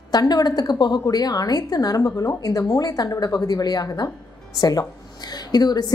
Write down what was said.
தண்டுவடத்துக்கு போகக்கூடிய அனைத்து நரம்புகளும் இந்த மூளை தண்டுவட பகுதி வழியாக தான் செல்லும். இது ஒரு